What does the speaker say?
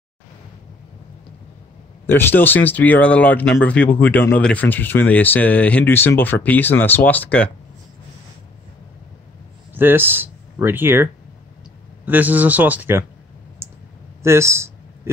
There still seems to be a rather large number of people who don't know the difference between the Hindu symbol for peace and the swastika. This, right here, this is a swastika. This